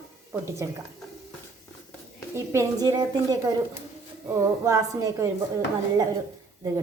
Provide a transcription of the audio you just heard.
പൊട്ടിച്ചെടുക്കാം. ഈ പെരുംജീരകത്തിന്റെയൊക്കെ ഒരു വാസനയൊക്കെ വരുമ്പോൾ ഒരു നല്ല ഒരു ഇത് കിട്ടും.